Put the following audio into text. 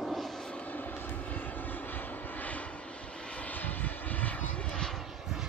(no speech)